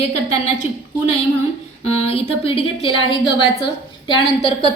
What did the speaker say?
करताना चिपकू नये म्हणून इथं पीठ घेतलेलं आहे गव्हाचं. त्यानंतर.